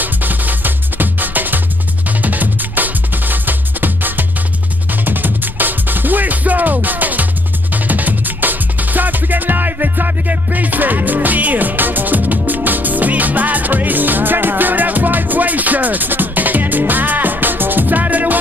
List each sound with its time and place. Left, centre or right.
0.0 s music: right